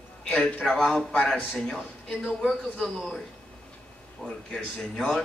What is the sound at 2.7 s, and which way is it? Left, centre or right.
Speech, centre.